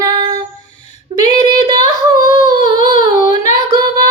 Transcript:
ಬಿರಿದ ಹೂ ನಗುವ.